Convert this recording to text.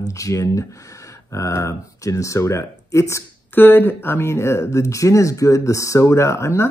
Gin and soda. It's good. I mean, the gin is good. The soda, I'm not